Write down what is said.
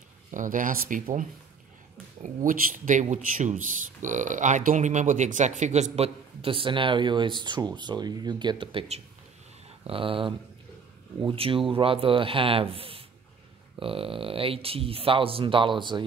They asked people which they would choose. I don't remember the exact figures, but the scenario is true, so you get the picture. Would you rather have $80,000 a